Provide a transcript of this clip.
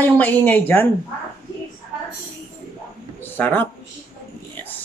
Yung maingay dyan. Sarap. Yes.